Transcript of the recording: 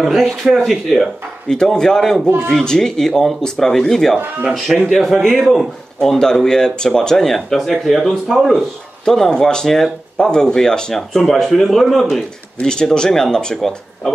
Rechtfertigt er. I tą wiarę Bóg widzi i On usprawiedliwia. Und dann schenkt er Vergebung. On daruje przebaczenie. Das erklärt uns Paulus. To nam właśnie Paweł wyjaśnia. Zum Beispiel im Römerbrief. W liście do Rzymian na przykład.